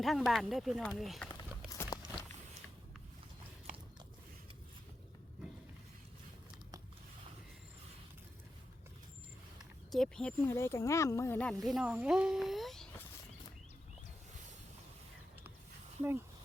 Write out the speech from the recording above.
ทางบ้านเด้อพี่น้องเลย เก็บเห็ดมือเลยก็งามมือนั่นพี่น้องเอ้ย เบิ่ง